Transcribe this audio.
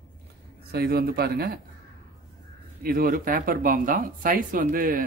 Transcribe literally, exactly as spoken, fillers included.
So இது வந்து பாருங்கள், இது ஒரு பேப்பர் பாம் தான். சைஸ் வந்து